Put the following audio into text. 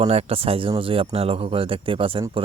একটা সাইজ অনুযায়ী আপনারা লক্ষ্য করে দেখতেই পাচ্ছেন। পুরো।